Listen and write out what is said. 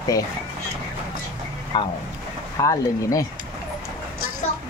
Te. Aw. Halin gini.